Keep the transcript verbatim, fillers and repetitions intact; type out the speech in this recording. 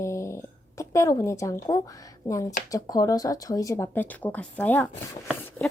택배로 보내지 않고 그냥 직접 걸어서 저희 집 앞에 두고 갔어요.